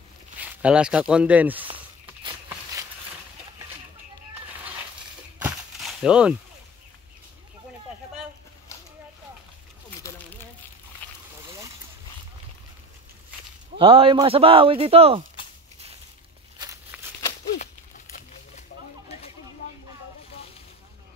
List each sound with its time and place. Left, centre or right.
0.4 s speech: centre
5.4 s a sound: centre
11.4 s boat: centre
13.7 s speech: centre
16.5 s walk: centre
17.6 s a sound: left